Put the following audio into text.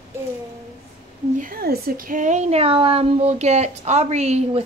Is. Yes, okay. Now we'll get Aubrey with